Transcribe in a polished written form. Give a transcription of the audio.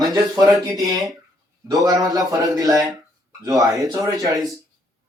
म्हणजेच फरक किती आहे? दोघांमधला फरक दिलाय जो आहे 44.